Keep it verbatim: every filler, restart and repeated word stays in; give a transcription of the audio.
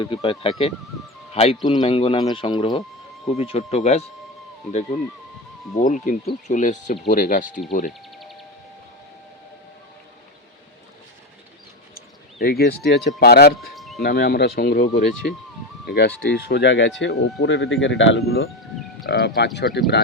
কৃপায় থাকে। হাইতুন ম্যাঙ্গো নামে সংগ্রহ, খুবই ছোট্ট গাছ। দেখুন বোল কিন্তু চলে এসছে ভরে, গাছটি ভরে। এই গাছটি আছে পারার্থ নামে আমরা সংগ্রহ করেছি। গাছটি সোজা গেছে, ওপরের দিকের ডালগুলো পাঁচ ছটি ব্রাঞ্চ।